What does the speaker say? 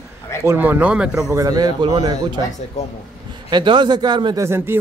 Pulmonómetro, porque también el pulmón se escucha. No sé cómo. Entonces, Carmen, ¿te sentís